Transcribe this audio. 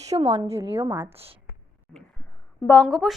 গ্রীষ্মমণ্ডলীয় মাছ। বঙ্গোপসাগর।